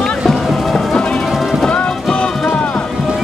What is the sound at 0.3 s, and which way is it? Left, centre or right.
Music, centre.